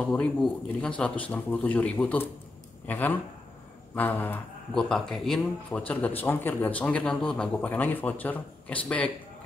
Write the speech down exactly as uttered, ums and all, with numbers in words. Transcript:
Ribu, jadi kan seratus enam puluh tujuh ribu tuh, ya kan. Nah, gue pakein voucher gratis ongkir, gratis ongkir kan tuh. Nah, gue pakein lagi voucher cashback.